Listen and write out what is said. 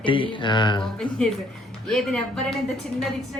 Open చేసి ఏది ఎవరైనా ఇంత చిన్నది ఇచ్చినా.